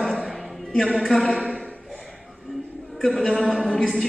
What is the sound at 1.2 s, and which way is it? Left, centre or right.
Speech, left.